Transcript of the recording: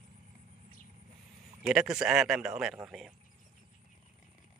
និយាយទៅគឺស្អាតតែម្ដងអ្នកទាំងអស់គ្នា។